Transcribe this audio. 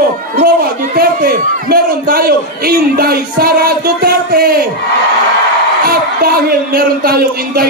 Roa Duterte, meron tayong Inday Sara Duterte. At dahil meron tayong Inday